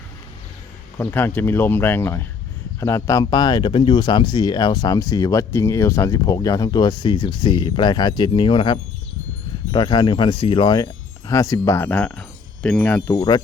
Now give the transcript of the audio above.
ค่อนข้างจะมีลมแรงหน่อย ขนาดตามป้าย W34 L34 วัดจริง L 36 ยาวทั้งตัว 44 ปลายขา 7 นิ้วนะครับ ราคา 1,450 บาทนะฮะ เป็นงานตุร